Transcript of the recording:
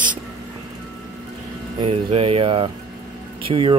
Is a 2-year-old.